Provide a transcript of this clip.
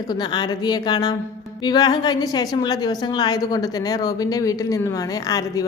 നിൽക്കുന്ന ആരതിയെ കാണാം. വിവാഹം കഴിഞ്ഞ ശേഷമുള്ള ദിവസങ്ങളായതുകൊണ്ട് തന്നെ റോബിന്റെ വീട്ടിൽ നിന്നുമാണ് ആരതി.